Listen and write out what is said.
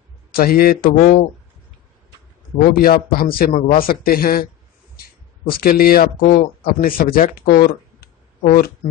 चाहिए तो वो भी आप हमसे मंगवा सकते हैं। उसके लिए आपको अपने सब्जेक्ट को और।